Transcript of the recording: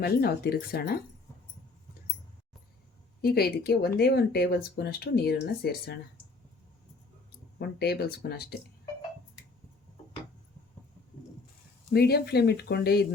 ನಾವು ತಿರುಗಿಸೋಣ. ಈಗ ಇದಕ್ಕೆ ಒಂದೇ ಒಂದು ಟೇಬಲ್ ಸ್ಪೂನಷ್ಟು ನೀರನ್ನು ಸೇರಿಸೋಣ. 1 ಟೇಬಲ್ ಸ್ಪೂನ್ ಅಷ್ಟೇ. ಮೀಡಿಯಮ್ ಫ್ಲೇಮ್ ಇಟ್ಕೊಂಡೆ. ಇದು.